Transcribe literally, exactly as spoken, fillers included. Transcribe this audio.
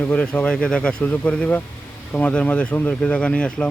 করে সবাইকে দেখার সুযোগ করে দিবা। তোমাদের মাঝে সুন্দর একটি জায়গা নিয়ে আসলাম।